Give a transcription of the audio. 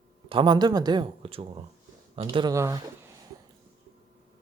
다 만들면 돼요. 그쪽으로. 만들어가.